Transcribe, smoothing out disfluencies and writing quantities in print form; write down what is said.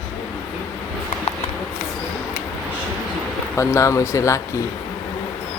ওর নাম হয়েছে লাকি।